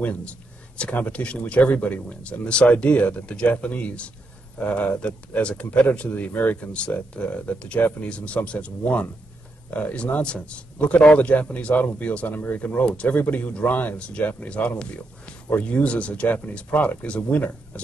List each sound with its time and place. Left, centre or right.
0.0 s speech: left